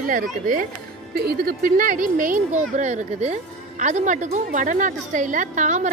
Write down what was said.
இருக்குது. இதுக்கு பின்னாடி மெயின் கோபுரம் இருக்குது. அது மட்டுக்கும் வடநாட்டு ஸ்டைலில் தாமரை.